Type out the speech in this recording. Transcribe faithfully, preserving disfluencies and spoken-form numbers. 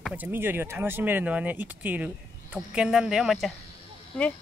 まちゃん、緑を楽しめるのはね、生きている特権なんだよ、まちゃん。ね。